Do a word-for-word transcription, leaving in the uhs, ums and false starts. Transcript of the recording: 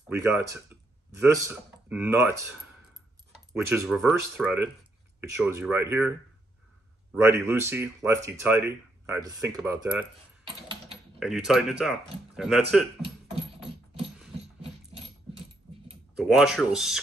We got this nut, which is reverse threaded. It shows you right here. Righty loosey, lefty tighty. I had to think about that. And you tighten it down, and that's it. The washer will